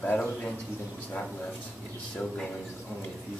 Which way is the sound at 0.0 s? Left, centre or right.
Left.